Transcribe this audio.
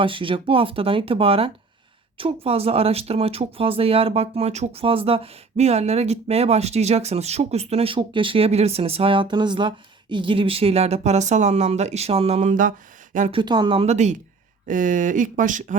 Başlayacak. Bu haftadan itibaren çok fazla araştırma, çok fazla yer bakma, çok fazla bir yerlere gitmeye başlayacaksınız. Şok üstüne şok yaşayabilirsiniz. Hayatınızla ilgili bir şeylerde, parasal anlamda, iş anlamında, yani kötü anlamda değil. İlk baş.